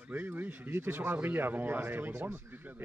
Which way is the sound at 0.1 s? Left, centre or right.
Right.